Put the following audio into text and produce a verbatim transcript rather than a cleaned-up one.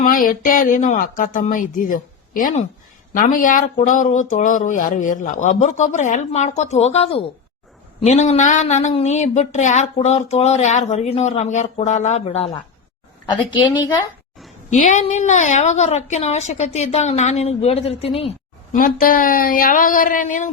ಎಟ್ಟೆ ಅಲ್ಲಿ ನಾವು ಅಕ್ಕ ತಮ್ಮ ಇದ್ದಿದ್ದೆವು. ಏನು ನಮಗ್ ಯಾರು ಕೊಡೋರು ತೊಳೋರು ಯಾರು ಇರ್ಲ. ಒಬ್ರಿಗೊಬ್ರು ಹೆಲ್ಪ್ ಮಾಡ್ಕೋತ ಹೋಗೋದು. ನಿನಗ್ ನಾ, ನನಗ್ ನೀ ಬಿಟ್ರೆ ಯಾರು ಕೊಡೋರು ತೊಳೋರು ಯಾರು ಹೊರಗಿನವ್ರು ನಮ್ಗೆ ಯಾರು ಕೊಡಲ್ಲ ಬಿಡಲ್ಲ. ಅದಕ್ಕೇನೀಗ? ಏನಿಲ್ಲ, ಯಾವಾಗ ರೊಕ್ಕಿನ ಅವಶ್ಯಕತೆ ಇದ್ದಾಗ ನಾನ್ ನಿನಗ್ ಬೇಡ್ತಿರ್ತೀನಿ. ಮತ್ತ ಯಾವಾಗಾರ ನಿನಗ್.